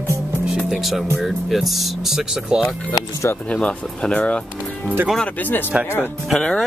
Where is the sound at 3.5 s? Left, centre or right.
Left.